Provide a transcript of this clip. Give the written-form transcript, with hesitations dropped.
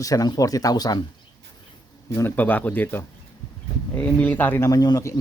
Siya ng 40,000 yung nagpabakod dito. Eh, military naman yung